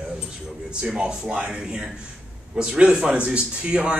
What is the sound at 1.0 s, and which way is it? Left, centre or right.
A man's voice, centre.